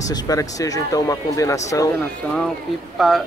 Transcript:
Você espera que seja então uma condenação? Condenação, e